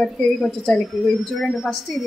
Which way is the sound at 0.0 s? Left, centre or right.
Centre.